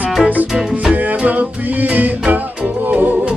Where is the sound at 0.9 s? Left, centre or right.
Right.